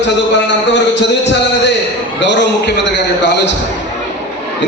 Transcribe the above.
చదువుకోవాలని, అంతవరకు చదివించాలన్నదే గౌరవ ముఖ్యమంత్రి గారి యొక్క ఆలోచన.